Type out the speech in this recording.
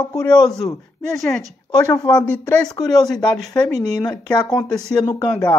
Curioso. Minha gente, hoje eu vou falar de três curiosidades femininas que acontecia no cangaço.